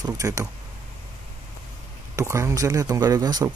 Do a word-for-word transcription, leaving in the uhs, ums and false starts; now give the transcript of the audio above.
Coy tuh. Tuh kalian bisa lihat tuh nggak ada gasruk.